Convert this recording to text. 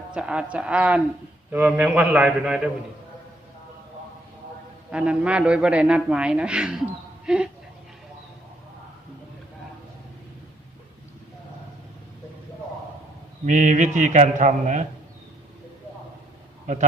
สะอาดสะอ้าน แต่ว่าแมงวันหลายไปหน่อยได้อมื้อนี้ อันนั้นมาโดยบ่ได้นัดหมายนะ มีวิธีการทำนะ เราท